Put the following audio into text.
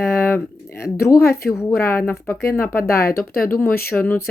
Друга фігура навпаки нападає. Тобто я думаю, що, ну, це.